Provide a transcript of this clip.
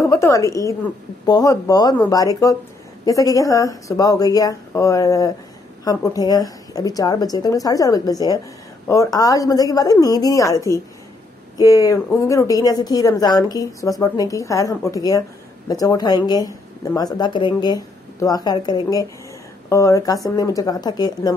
मोहब्बतों वाली ईद बहुत बहुत मुबारक हो। जैसा कि यहाँ सुबह हो गई है और हम उठे हैं, अभी 4 बजे तक, 4:30 बजे हैं। और आज मज़े की बात है, नींद ही नहीं आ रही थी कि उनकी रूटीन ऐसी थी रमज़ान की, सुबह सुबह उठने की। खैर हम उठ गए, बच्चों को उठाएंगे, नमाज अदा करेंगे, दुआ खैर करेंगे। और कासिम ने मुझे कहा था कि।